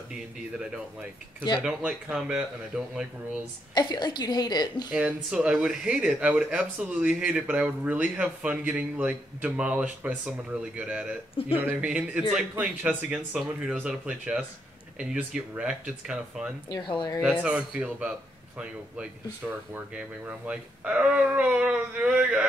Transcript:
D&D that I don't like, because I don't like combat and I don't like rules. I feel like you'd hate it. And so I would hate it. I would absolutely hate it, but I would really have fun getting, like, demolished by someone really good at it. You know what I mean? It's like playing chess against someone who knows how to play chess, and you just get wrecked. It's kind of fun. You're hilarious. That's how I feel about playing, like, historic wargaming, where I'm like, I don't know what I'm doing. I